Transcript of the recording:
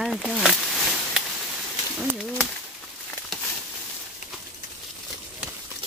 Ôi.